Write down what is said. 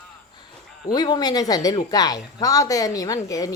อุ้ยบ่แม่นจังซั่นเด้ลูกไก่เขาเอาแต่อันนี้มันแกอัน